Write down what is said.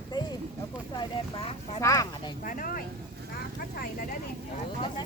ตีเอาคนใส่แดงปลา สร้างอะไร ปลาน้อยปลาเขาใส่อะไรได้นี่ เออ